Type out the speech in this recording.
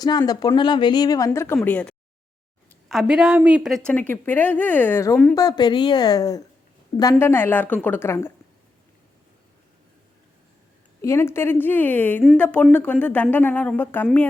அந்த பொண்ணெல்லாம் வெளியவே வந்திருக்க முடியாது. அபிராமி பிரச்சனைக்கு பிறகு ரொம்ப பெரிய தண்டனை எல்லாருக்கும் கொடுக்குறாங்க. எனக்கு தெரிஞ்சு இந்த பொண்ணுக்கு வந்து தண்டனைலாம் ரொம்ப கம்மியாக.